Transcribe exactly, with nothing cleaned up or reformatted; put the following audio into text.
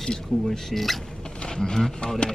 She's cool and shit. Mm-hmm. All that.